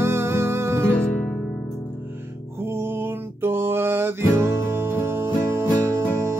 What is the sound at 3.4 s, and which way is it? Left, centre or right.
Music, right.